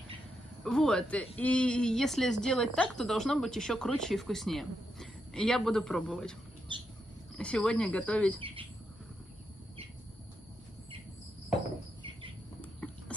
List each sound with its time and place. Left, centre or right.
0.7 s a woman's voice: centre
7.3 s a woman's voice: centre
8.4 s speech: centre